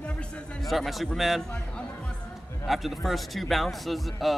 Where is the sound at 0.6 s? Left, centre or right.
Centre.